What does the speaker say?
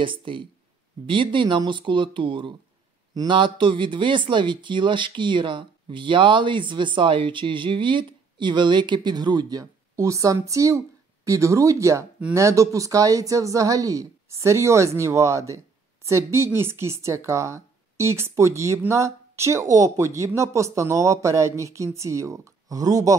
Бідний на мускулатуру, надто відвисла від тіла шкіра, в'ялий звисаючий живіт і велике підгруддя. У самців підгруддя не допускається взагалі. Серйозні вади – це бідність кістяка, Х-подібна чи О-подібна постанова передніх кінцівок, груба.